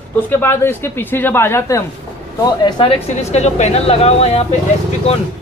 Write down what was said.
तो उसके बाद इसके पीछे जब आ जाते हैं हम तो SRX series का जो पैनल लगा हुआ है यहाँ पे एसपीकॉन।